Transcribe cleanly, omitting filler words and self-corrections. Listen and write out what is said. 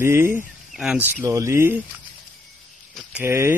And slowly. Okay.